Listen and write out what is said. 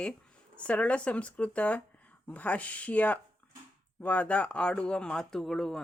ಸರಳ ಸಂಸ್ಕೃತ ಭಾಷ್ಯವಾದ ಆಡುವ ಮಾತುಗಳು.